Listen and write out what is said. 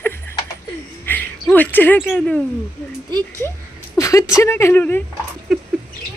হচ্ছে না কেন? দেখি। হচ্ছে না কেন রে?